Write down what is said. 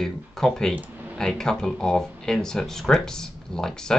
Copy a couple of insert scripts like so.